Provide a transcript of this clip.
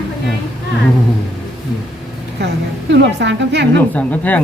ค่ะคือร่วมสร้างกำแพง ร่วมสร้างกำแพง